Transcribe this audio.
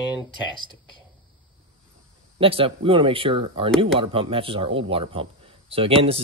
Fantastic. Next up, we want to make sure our new water pump matches our old water pump. So again, this